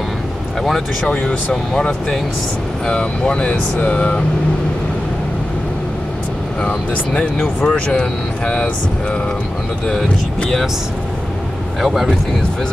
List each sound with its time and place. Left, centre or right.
1.5 s speech: centre
6.6 s speech: left
11.8 s speech: centre